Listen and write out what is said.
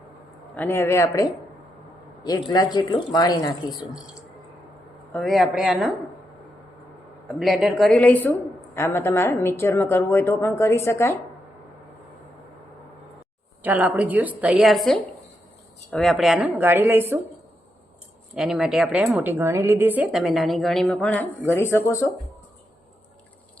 અને હવે આપણે એક ગ્લાસ જેટલું પાણી નાખીશું. હવે આપણે આનો બ્લેન્ડર કરી લઈશું. આમાં તમારે મિક્સરમાં કરવું હોય તો પણ કરી શકાય. ચાલો, આપણું જ્યુસ તૈયાર છે. હવે આપણે આને ગાળી લઈશું. એની માટે આપણે મોટી ગળણી લીધી છે. તમે નાની ગળણીમાં પણ આ કરી શકો છો.